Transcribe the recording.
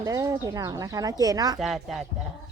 เด้อพี่น้องนะคะเนาะเจเนาะ จ้าจ้าจ้า